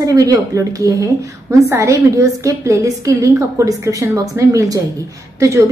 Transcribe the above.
सारे video upload किए हैं, उन सारे वीडियोस के प्लेलिस्ट की लिंक आपको डिस्क्रिप्शन बॉक्स में मिल जाएगी। तो जो